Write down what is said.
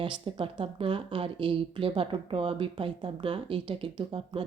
আসতে পারতাম না, আর এই প্লে বাটনটাও আমি পাইতাম না। এইটা কিন্তু আপনাদের।